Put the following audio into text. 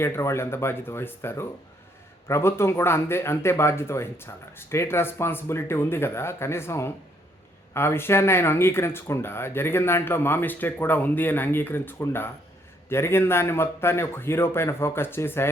Theatre వాళ్ళు ఎంత బాధ్యత వహిస్తారు, ప్రభుత్వం కూడా అంతే అంతే బాధ్యత వహించాలి. స్టేట్ రెస్పాన్సిబిలిటీ ఉంది కదా, కనీసం ఆ విషయాన్ని ఆయన అంగీకరించకుండా, జరిగిన దాంట్లో మా మిస్టేక్ కూడా ఉంది అని అంగీకరించకుండా, జరిగిన దాన్ని మొత్తాన్ని ఒక హీరో పైన ఫోకస్ చేసి.